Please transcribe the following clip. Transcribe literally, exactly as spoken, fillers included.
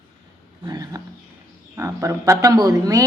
அவ்வளோதான். அப்புறம் பத்தொம்போது மே.